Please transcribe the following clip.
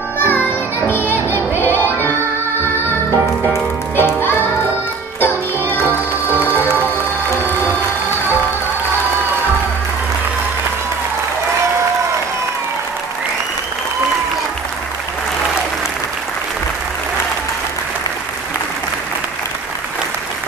Malena tiene pena de bandoneón. Gracias.